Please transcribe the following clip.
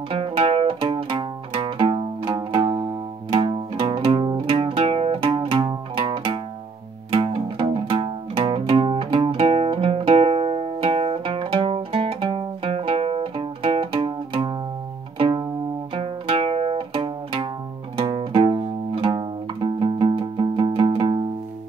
(no speech)